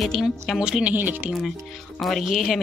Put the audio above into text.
लेती हूँ या मोस्टली नहीं लिखती हूँ मैं। और ये है।